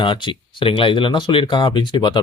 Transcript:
ஆட்சி. சரிங்களா? இதில் என்ன சொல்லியிருக்காங்க அப்படின்னு சொல்லி பார்த்தோம்.